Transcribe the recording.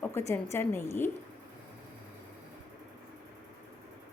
ఒక చెంచా నెయ్యి.